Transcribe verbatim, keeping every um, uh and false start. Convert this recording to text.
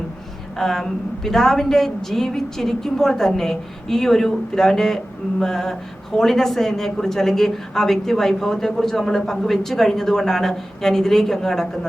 ആം, പിതാവിന്റെ ജീവിച്ചിരിക്കുമ്പോൾ തന്നെ ഈ ഒരു പിതാവിന്റെ ഹോളിനെസ്സിനെ കുറിച്ച് അല്ലെങ്കിൽ ആ വ്യക്തി വൈഭവത്തെക്കുറിച്ച് നമ്മൾ പങ്കുവെച്ച് കഴിഞ്ഞതുകൊണ്ടാണ് ഞാൻ ഇതിലേക്ക് അങ്ങ് കടക്കുന്നത്.